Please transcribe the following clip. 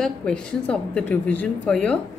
The questions of the revision for your